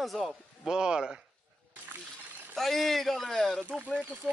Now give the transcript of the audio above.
Anzol. Bora. Tá aí, galera. Dublê com o seu.